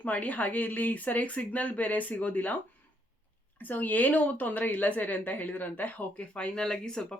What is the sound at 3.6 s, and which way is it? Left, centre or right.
Speech, left.